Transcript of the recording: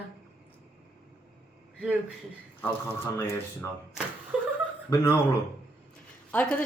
Zevksiz. Al kankanla yersin al. Bu ne oğlum? Arkadaşlar.